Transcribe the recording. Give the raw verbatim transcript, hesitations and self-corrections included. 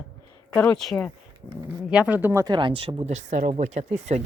Коротше, м, я вже думала, ти раніше будеш це робити, а ти сьогодні.